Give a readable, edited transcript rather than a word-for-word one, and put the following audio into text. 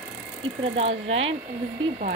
И продолжаем взбивать.